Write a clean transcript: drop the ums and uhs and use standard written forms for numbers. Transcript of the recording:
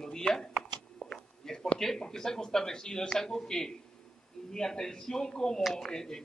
Melodía. ¿Y es por qué? Porque es algo establecido, es algo que mi atención como